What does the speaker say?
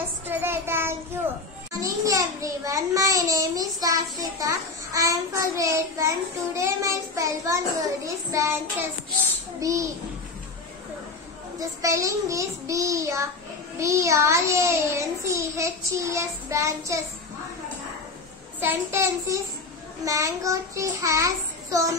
Yesterday, thank you. Morning everyone, my name is Rashmita. I am for grade 1. Today my spellbound word is branches. B. The spelling is B R A N C H E S, branches. Sentence is mango tree has so